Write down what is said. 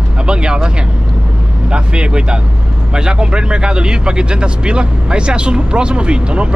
A banguela tá assim, tá feia, coitado. Mas já comprei no Mercado Livre, paguei 200 pila. Mas esse é assunto pro próximo vídeo, então não